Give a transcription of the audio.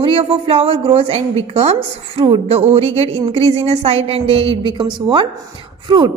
Ovary of a flower grows and becomes fruit. The ovary get increase in a size and it becomes what? Fruit.